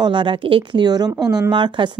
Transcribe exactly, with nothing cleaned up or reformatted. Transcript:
Olarak ekliyorum. Unun markasını